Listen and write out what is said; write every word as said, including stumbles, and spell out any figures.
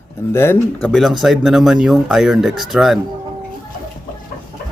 And then, kabilang side na naman yung iron dextran.